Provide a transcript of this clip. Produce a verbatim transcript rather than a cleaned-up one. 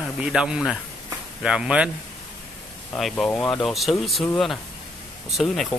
Bi đông nè, ramen, rồi bộ đồ sứ xưa nè, đồ sứ này.